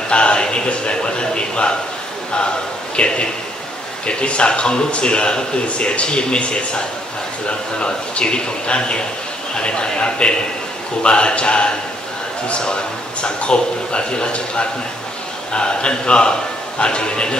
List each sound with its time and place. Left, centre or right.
0.1 s a sound: left
0.7 s a man's voice: left
3.0 s a man's voice: left